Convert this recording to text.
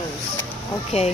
Okay.